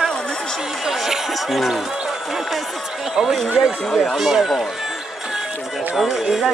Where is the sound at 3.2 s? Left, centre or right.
Centre.